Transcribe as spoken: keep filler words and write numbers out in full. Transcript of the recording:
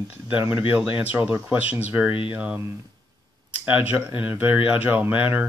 That I'm gonna be able to answer all their questions very um, agile, in a very agile manner.